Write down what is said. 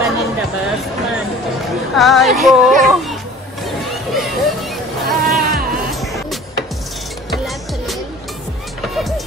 Indaba yasimanje. Hayi bo. Lapha leli.